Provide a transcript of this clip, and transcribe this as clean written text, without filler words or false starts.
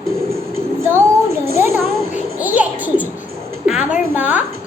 এই রেখেছি আমার মা।